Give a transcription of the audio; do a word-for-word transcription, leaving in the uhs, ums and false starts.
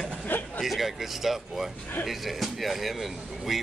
He's got good stuff, boy. He's yeah, him and we.